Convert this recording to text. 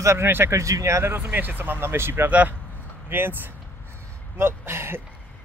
Zabrzmieć jakoś dziwnie, ale rozumiecie, co mam na myśli, prawda? Więc no.